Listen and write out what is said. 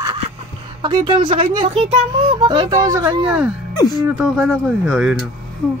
Pakita mo sa kanya. Pakita mo, pakita Pakita mo sa kanya. Tinutukan ako eh. Oh, yun oh.